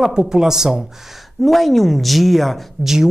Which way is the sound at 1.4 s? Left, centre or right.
Centre.